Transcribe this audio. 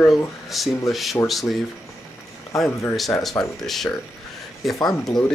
Seamless Shortsleeve. I am very satisfied with this shirt. If I'm bloated,